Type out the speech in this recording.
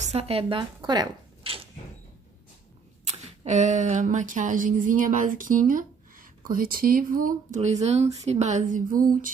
É da Corello. Maquiagemzinha basiquinha, corretivo do Luisance, base Vult,